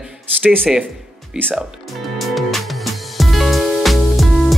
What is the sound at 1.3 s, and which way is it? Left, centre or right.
Speech, right.